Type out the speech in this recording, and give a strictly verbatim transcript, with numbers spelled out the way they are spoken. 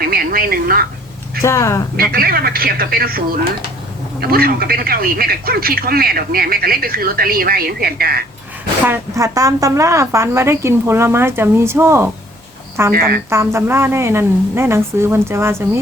ให้แม่หน่วยหนึ่งเนาะ จ้า แม่ก็เลยว่ามาเขียบก็เป็นศูนย์แล้วผู้เฒ่าก็เป็นเก่าอีกแม่ก็ความคิดของแม่ดอกเนี่ยแม่ก็เลยไปซื้อลอตเตอรี่ไว้อย่างเสียจ้า ถ้าถ้าตามตำราฝันว่าได้กินผลไม้จะมีโชค ตามตำตามตำราในนั้นในหนังสือมันจะว่าจะมี